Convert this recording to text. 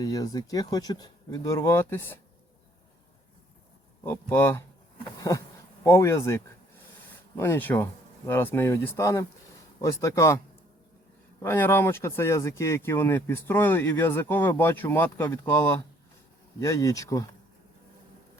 Язики хочуть відорватись. Опа. Впав язик. Ну нічого, зараз ми його дістанемо. Ось така крайня рамочка, це язики, які вони підстроїли. І в язикове, бачу, матка відклала яєчко.